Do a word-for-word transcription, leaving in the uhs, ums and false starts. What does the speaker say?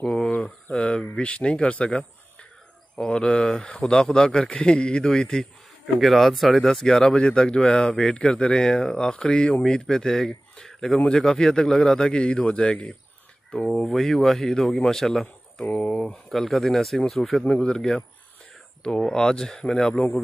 को विश नहीं कर सका और खुदा खुदा करके ईद हुई थी, क्योंकि रात साढ़े दस ग्यारह बजे तक जो है वेट करते रहे हैं, आखिरी उम्मीद पे थे, लेकिन मुझे काफ़ी हद तक लग रहा था कि ईद हो जाएगी, तो वही हुआ, ईद होगी माशाल्लाह। तो कल का दिन ऐसे ही मसरूफियत में गुजर गया। तो आज मैंने आप लोगों को।